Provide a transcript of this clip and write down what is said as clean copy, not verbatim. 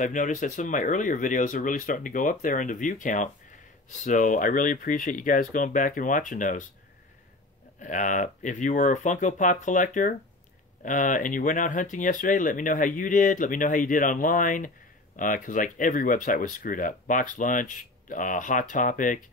I've noticed that some of my earlier videos are really starting to go up there in the view count. So I really appreciate you guys going back and watching those. If you were a Funko Pop collector and you went out hunting yesterday, let me know how you did. Let me know how you did online, because like every website was screwed up. BoxLunch, Hot Topic.